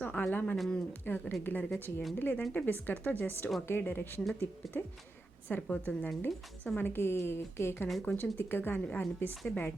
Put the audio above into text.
So అలా మనం రెగ్యులర్గా చేయండి, లేదంటే విస్కర్తో జస్ట్ ఒకే డైరెక్షన్లో తిప్పితే సరిపోతుందండి. సో మనకి కేక్ అనేది కొంచెం తిక్కగా అనిపిస్తే బ్యాటర్.